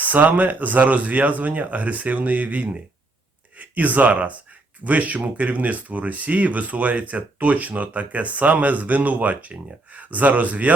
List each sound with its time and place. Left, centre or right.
0.0 s speech: right